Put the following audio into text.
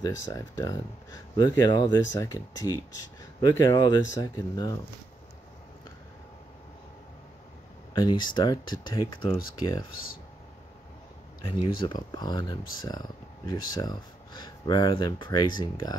This I've done. Look at all this I can teach. Look at all this I can know. And you start to take those gifts and use them upon yourself, rather than praising God.